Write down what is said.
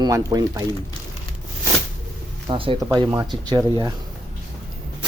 1.5. Tapos ito pa yung mga chichirya.